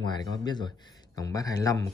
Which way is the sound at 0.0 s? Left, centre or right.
Centre.